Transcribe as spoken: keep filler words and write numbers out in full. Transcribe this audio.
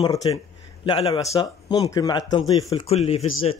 مرتين، لعل وعسى ممكن مع التنظيف الكلي في الزيت.